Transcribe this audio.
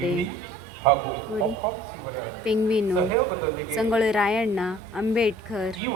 ನೋಡಿ, ಪೆಂಗ್ವಿನು, ಸಂಗೊಳ್ಳಿ ರಾಯಣ್ಣ, ಅಂಬೇಡ್ಕರ್.